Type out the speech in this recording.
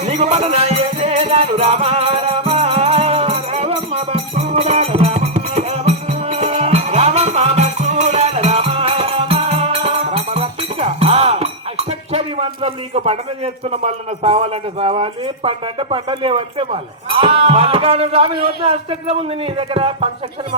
నీకు పఠన చేసేదాను రామ రామ. రామమ్మ భక్తురాల రామ రామ. రామమ్మ భక్తురాల రామ రామ. రామ రప్పిక అష్టక్షరి మంత్రం నీకు పఠన చేస్తున్న మళ్ళీ సావాలంటే సావాలి, పంట అంటే పంట, లేవంటే మళ్ళీ. మల్లికార్జున స్వామి వద్ద అష్టచక్రం ఉంది నీ దగ్గర, పంచక్షరి.